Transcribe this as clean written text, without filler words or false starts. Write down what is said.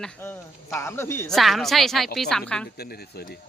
เออสามแล้วพี่ สามใช่ใช่ปีสามครั้ง เต้นได้สวยดี